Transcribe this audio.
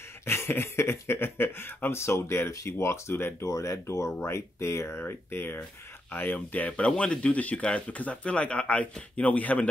I'm so dead if she walks through that door. That door right there, right there. I am dead. But I wanted to do this, you guys, because I feel like I you know, we haven't